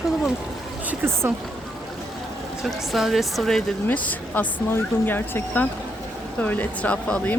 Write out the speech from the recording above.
Kalabalık. Şu kısım çok güzel restore edilmiş. Aslında uygun gerçekten. Böyle etrafı alayım.